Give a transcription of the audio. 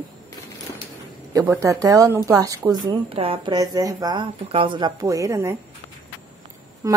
Eu botei até ela num plásticozinho pra preservar por causa da poeira, né?